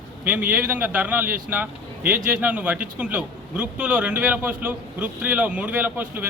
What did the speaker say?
మేము ఏ విధంగా ధర్నాలు చేసినా ఏది చేసినా నువ్వు పట్టించుకుంటలేవు. గ్రూప్ 2లో 2000 పోస్టులు, గ్రూప్ 3లో 3000 పోస్టులు.